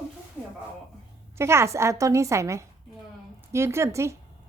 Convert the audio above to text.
I'm talking about. เจ้าค่ะเอาต้นนี้ใส่ไหม No. ยืนขึ้นสิ